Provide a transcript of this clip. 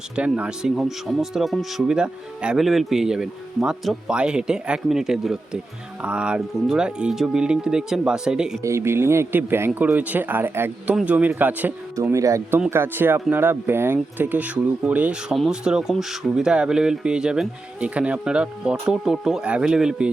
Stand, nursing home সমস্ত রকম সুবিধা অ্যাভেলেবেল পেয়ে যাবেন মাত্র পায়ে হেঁটে 1 মিনিটের দূরত্বে। আর বন্ধুরা, এই যে বিল্ডিংটি দেখছেন বা সাইডে, এই বিল্ডিংয়ে একটি ব্যাংকও রয়েছে। আর একদম জমির কাছে, জমির একদম কাছে আপনারা ব্যাংক থেকে শুরু করে সমস্ত রকম সুবিধা অ্যাভেলেবেল পেয়ে যাবেন। এখানে আপনারা অটো টোটো অ্যাভেলেবেল পেয়ে।